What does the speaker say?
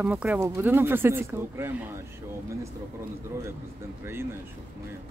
Окремо буде. Ну, просто Ми внесли цікаво. окремо, що міністр охорони здоров'я, президент країни, щоб ми.